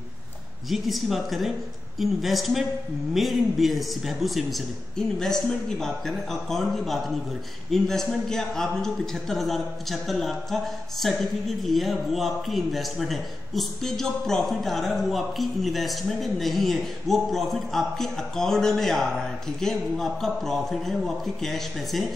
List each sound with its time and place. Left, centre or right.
0.7 s a man's voice: centre